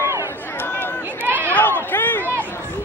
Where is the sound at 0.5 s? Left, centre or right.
Left.